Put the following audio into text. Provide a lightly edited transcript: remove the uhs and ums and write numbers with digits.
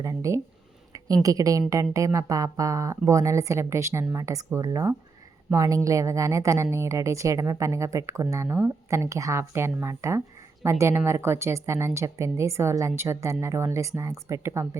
చూడండి. ఇంక ఇక్కడ ఏంటంటే మా పాప బోనాల సెలబ్రేషన్ అనమాట స్కూల్లో. మార్నింగ్ లేవగానే తనని రెడీ చేయడమే పనిగా పెట్టుకున్నాను. తనకి హాఫ్ డే అనమాట. మధ్యాహ్నం వరకు వచ్చేస్తానని చెప్పింది. సో లంచ్ వద్దన్నారు, ఓన్లీ స్నాక్స్ పెట్టి.